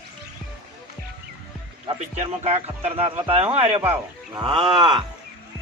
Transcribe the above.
આ પિક્ચરમાં કા ખતરનાક બતાવ્યો હો અરે ભાવ. હા.